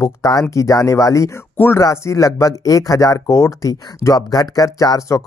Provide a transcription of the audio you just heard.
भुगतान की जाने वाली कुल राशि लगभग 1000 करोड़ थी, जो अब घटकर 400